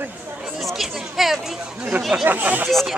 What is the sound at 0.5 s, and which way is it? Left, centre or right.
Speech, centre.